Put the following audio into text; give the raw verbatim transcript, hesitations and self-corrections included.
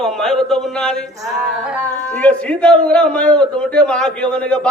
అమ్మాయి వద్ద ఉన్నది. ఇక సీత ఉంగరం అమ్మాయి వద్ద ఉంటే మాకేమనగా.